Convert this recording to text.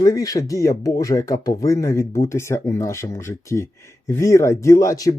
Найважливіша дія Божа, яка повинна відбутися у нашому житті. Віра, діла чи